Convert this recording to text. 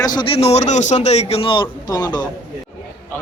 സുധി 100 ദിവസം തയ്ക്കുന്നു തോന്നുന്നുണ്ടോ?